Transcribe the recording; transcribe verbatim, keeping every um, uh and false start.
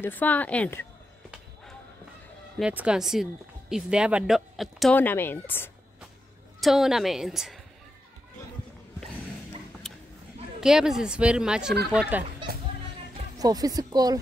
The far end. Let's go and see if they have a, do- a tournament. Tournament. Games is very much important for physical.